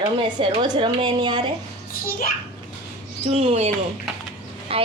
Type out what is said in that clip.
રમે છે, રોજ રમે એની હારે. જૂનું એનું. આ.